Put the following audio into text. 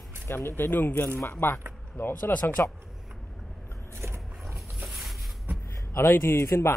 Kèm những cái đường viền mạ bạc đó rất là sang trọng. Ở đây thì phiên bản.